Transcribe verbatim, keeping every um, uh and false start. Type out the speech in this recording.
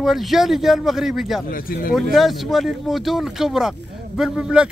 والجاليه المغربية والناس مال المدن الكبرى بالمملكة.